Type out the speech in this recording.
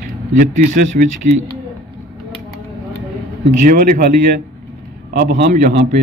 ये तीसरे स्विच की ये वाली खाली है। अब हम यहाँ पे।